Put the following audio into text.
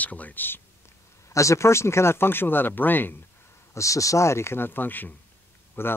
Escalates. As a person cannot function without a brain, a society cannot function without